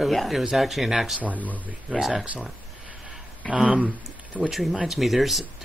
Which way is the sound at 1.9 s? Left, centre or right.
Right.